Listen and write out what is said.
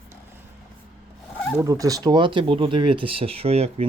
Буду тестувати, буду дивитися, що як він.